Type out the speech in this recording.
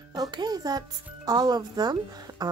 Okay, that's all of them.